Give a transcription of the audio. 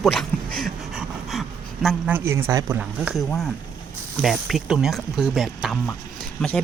ปวดหลัง นั่งเอียงซ้ายปวดหลังก็คือว่า แบบพริกตรงเนี้ยคือแบบตำอ่ะไม่ใช่